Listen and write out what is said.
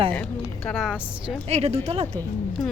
এখন কারা আসছে? এটা দুতলা তো।